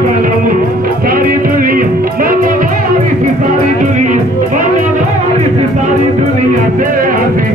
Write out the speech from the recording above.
सारी दुनिया सारी दुनिया सारी दुनिया से।